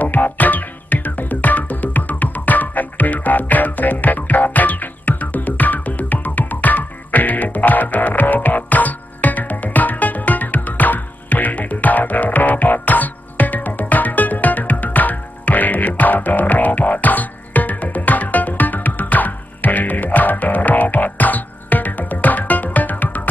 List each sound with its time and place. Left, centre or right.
0.0 s music: left